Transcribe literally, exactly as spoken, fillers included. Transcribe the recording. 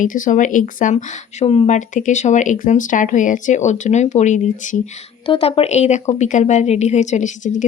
এই তো সবার এক্সাম, সোমবার থেকে সবার এক্সাম স্টার্ট হয়ে যাচ্ছে, ওর জন্যই পড়িয়ে দিচ্ছি। তো তারপর এই দেখো বিকালবেলা রেডি হয়ে চলে এসেছি। আজকে।